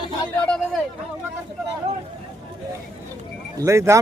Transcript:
लई दाम.